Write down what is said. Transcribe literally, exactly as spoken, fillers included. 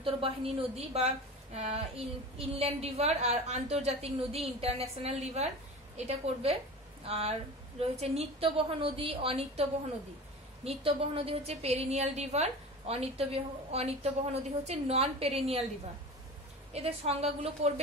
অন্তর্বাহিনী নদী বা inland river আর আন্তর্জাতিক নদী ইন্টারন্যাশনাল রিভার, এটা করবে। আর রয়েছে নিত্যবহ নদী, অনিত্যবহ নদী। নিত্যবহ নদী হচ্ছে পেরিনিয়াল রিভার, অনিত্যবহ অনিত্যবহ নদী হচ্ছে নন পেরিনিয়াল রিভার। এদের সংজ্ঞাগুলো করবে।